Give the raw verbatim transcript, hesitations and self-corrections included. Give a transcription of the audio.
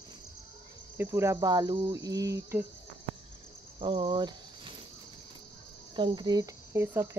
ये पूरा बालू, ईंट और कंक्रीट ये सब है।